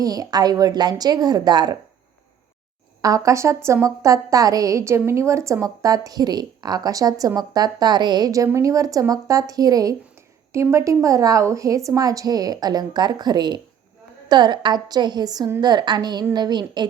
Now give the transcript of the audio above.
आईवडिलांचे घरदार. आकाशात चमकतात तारे, जमिनीवर चमकतात हिरे. आकाशात चमकतात तारे, जमिनीवर चमकतात हिरे. टिंबटिंब राव हेच माझे अलंकार खरे. तर आजचे हे सुंदर आणि नवीन.